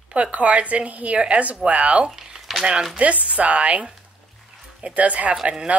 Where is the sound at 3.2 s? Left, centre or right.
Right.